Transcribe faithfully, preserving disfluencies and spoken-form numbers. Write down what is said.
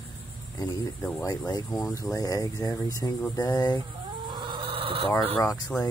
And even the white leghorns lay eggs every single day. The barred rocks lay.